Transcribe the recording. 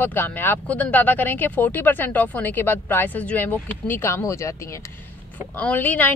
बहुत कम है। आप खुद अंदाज़ा करें कि 40% ऑफ होने के बाद प्राइसेस जो हैं वो कितनी कम हो जाती हैं। ओनली।